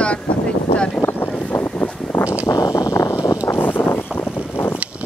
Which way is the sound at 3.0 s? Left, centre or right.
Left.